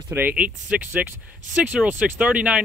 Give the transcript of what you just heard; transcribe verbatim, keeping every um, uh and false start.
Today, eight six six, six zero six, three nine.